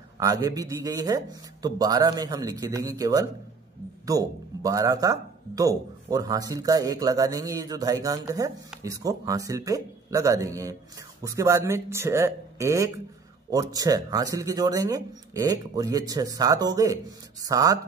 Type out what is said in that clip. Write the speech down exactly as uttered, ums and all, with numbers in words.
आगे भी दी गई है, तो बारह में हम लिख देंगे केवल दो, बारह का दो, और हासिल का एक लगा देंगे। ये जो ढाई का अंक है इसको हासिल पे लगा देंगे। उसके बाद में छह, एक और छह हासिल की जोड़ देंगे एक, और ये छह सात हो गए, सात।